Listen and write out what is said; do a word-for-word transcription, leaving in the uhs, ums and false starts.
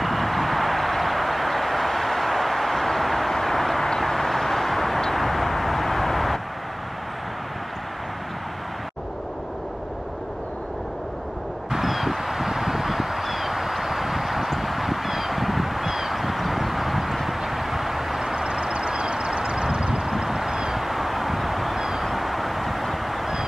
(no speech)